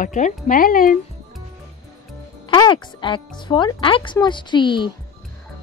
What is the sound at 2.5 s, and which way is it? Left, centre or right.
Speech, centre.